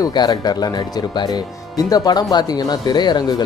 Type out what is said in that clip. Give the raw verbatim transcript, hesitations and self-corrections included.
கேரக்டர்ல நடிச்சிருப்பாரு. இந்த படம் பார்த்தீங்கன்னா திரையரங்குகள்.